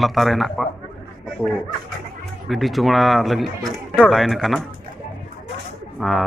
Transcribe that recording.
ᱞᱟᱛᱟᱨ ᱨᱮ ᱦᱮᱱᱟᱜ ᱠᱚᱣᱟ, ᱱᱩᱠᱩ ᱜᱤᱰᱤ ᱪᱩᱢᱟᱹᱲᱟ ᱞᱟᱹᱜᱤᱫ ᱠᱚ ᱞᱟᱭᱤᱱ ᱠᱟᱱᱟ᱾ ᱟᱨ।